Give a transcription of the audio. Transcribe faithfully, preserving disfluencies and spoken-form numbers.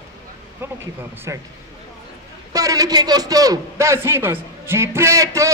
Vamos que vamos, certo? Barulho quem gostou das rimas de Preto.